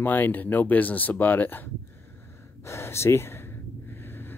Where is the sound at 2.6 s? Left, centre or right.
Left.